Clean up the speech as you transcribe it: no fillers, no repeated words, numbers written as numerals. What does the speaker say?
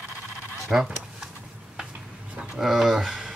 Da?